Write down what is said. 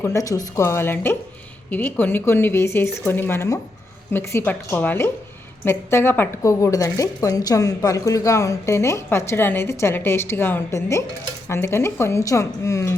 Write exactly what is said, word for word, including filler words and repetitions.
లేకుండా చూసుకోవాలండి. ఇవి కొన్ని కొన్ని వేసేసుకొని మనము మిక్సీ పట్టుకోవాలి. మెత్తగా పట్టుకోకూడదండి, కొంచెం పలుకులుగా ఉంటేనే పచ్చడి అనేది చాలా టేస్ట్గా ఉంటుంది. అందుకని కొంచెం.